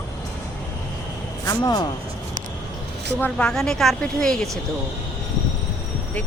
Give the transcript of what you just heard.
আম্মু, তোমার বাগানে কার্পেট হয়ে গেছে তো।